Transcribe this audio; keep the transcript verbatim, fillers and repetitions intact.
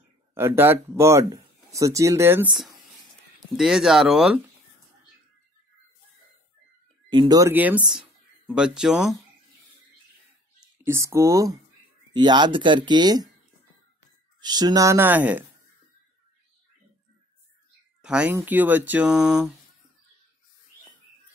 A dart board. So childrens, these are all indoor games. बच्चों, इसको याद करके सुनाना है। Thank you बच्चों।